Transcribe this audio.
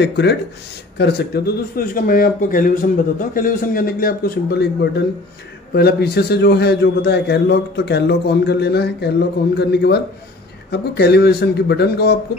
Accurate कर सकते हो। तो दोस्तों इसका मैं आपको कैलिब्रेशन बताता हूँ। कैलिब्रेशन करने के लिए आपको सिंपल एक बटन पहला पीछे से जो है जो बताया कैटलॉग, तो कैटलॉग ऑन कर लेना है। कैटलॉग ऑन करने के बाद आपको कैलिब्रेशन की बटन को आपको